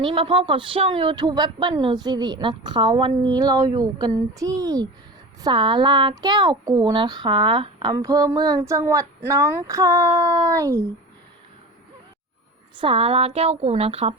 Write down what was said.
นี้มาพบกับช่อง YouTube Apple หนูสิรินะคะ วันนี้เราอยู่กันที่ ศาลาแก้วกูนะคะอำเภอเมืองจังหวัดหนองคาย ศาลาแก้วกูนะคะ